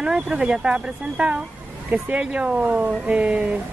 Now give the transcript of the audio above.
Nuestro que ya estaba presentado, que si ellos